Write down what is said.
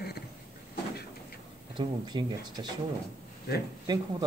어떻게 보면 비행기가 진짜 쉬워요. 네? 탱크보다.